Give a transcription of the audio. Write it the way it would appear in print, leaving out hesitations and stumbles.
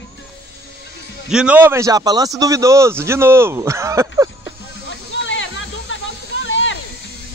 De novo, hein, Japa? Lance duvidoso, de novo. Volta o goleiro, na dúvida, volta o goleiro.